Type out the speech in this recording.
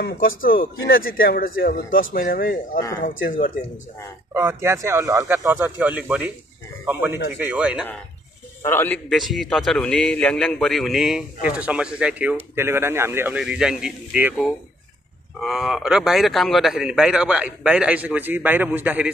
कस्तो किन चाहिँ त्यहाँबाट चाहिँ अब 10 महिनामै अर्को ठाउँ चेन्ज गर्दै हुनुहुन्छ? त्यहाँ चाहिँ हल्का टर्चर थियो अलिक बढी, कम्पनी ठिकै हो होइन, तर अलिक बेसी टर्चर हुने, ल्याङल्याङ बढी हुने त्यस्तो समस्या चाहिँ थियो। त्यसले गर्दा नि हामीले अब रिजाइन दिएको। र बाहिर काम गर्दाखेरि नि, बाहिर अब बाहिर आइसकेपछि बाहिर बुझ्दाखेरि।